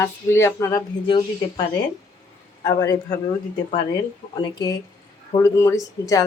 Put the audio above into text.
মাছগুলি আপনারা ভেজেও দিতে পারেন, আবার এভাবেও দিতে পারেন। অনেকে হলুদ মরিচ জাল।